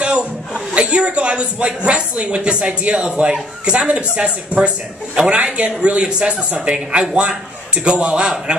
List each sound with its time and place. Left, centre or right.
0.0 s chuckle: right
0.7 s speech: right